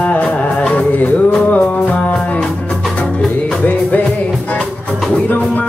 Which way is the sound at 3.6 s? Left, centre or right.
Left.